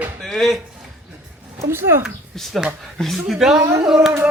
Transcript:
Eh, Kamusta? Basta. Basta.